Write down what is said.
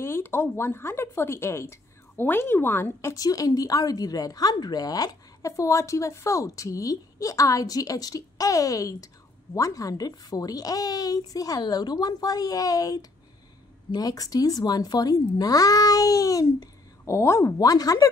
Or 148. ONE 1 HUNDRED red 100 FORTY 40 EIGHT 8 148. Say hello to 148. Next is 149 or 100.